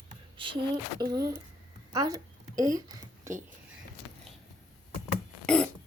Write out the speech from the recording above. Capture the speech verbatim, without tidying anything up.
C E R E T.